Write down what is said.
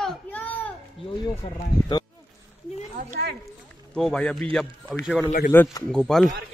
यो यो कर रहा है। तो भाई अभी अब अभिषेक और लल्ला खेल रहे गोपाल।